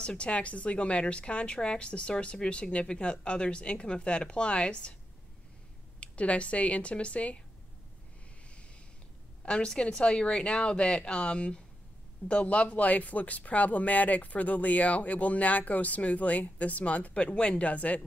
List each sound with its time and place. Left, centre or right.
0.0 s a woman's voice: left
5.9 s speech: left
9.4 s a woman's voice: left